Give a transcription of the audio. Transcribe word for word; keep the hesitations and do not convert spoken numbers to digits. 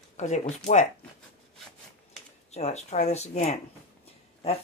'Cause it was wet. So let's try this again. That's